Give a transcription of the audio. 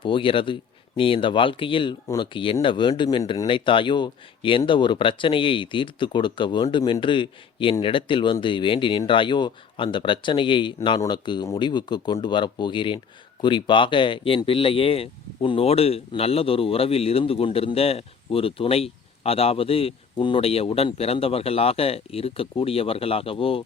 போகிறது. நீ இந்த வாழ்க்கையில் உனக்கு என்ன வேண்டும் என்று நினைத்தாயோ, எந்த ஒரு பிரச்சனையை தீர்த்து கொடுக்க வேண்டும் என்று என்னிடத்தில் வந்து வேண்டி நின்றாயோ, அந்த பிரச்சனையை நான் உனக்கு முடிவுக்கு கொண்டு வரப்போகிறேன். குறிப்பாக என் பிள்ளையே, உன்னோடு நல்லதொரு உறவில் இருந்து கொண்டிருந்த ஒரு துணை, அதாவது உன்னுடைய உடன் பிறந்தவர்களாக இருக்கக்கூடியவர்களாகவோ